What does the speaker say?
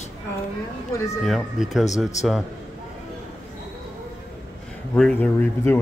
Oh, yeah? What is it? Yeah, because it's they're redoing.